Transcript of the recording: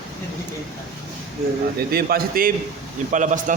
At ito yung positive, yung palabas ng